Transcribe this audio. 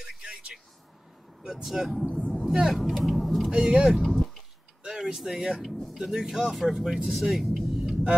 Engaging. But yeah, there you go. There is the new car for everybody to see.